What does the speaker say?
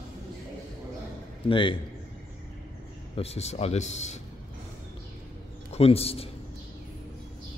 Nee, das ist alles Kunst.